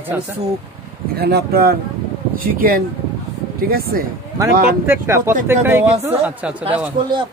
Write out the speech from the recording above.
Soup, এখানে আপনার chicken, ঠিক আছে, মানে প্রত্যেকটাই কিন্তু আচ্ছা আচ্ছা দেওয়া। করলে।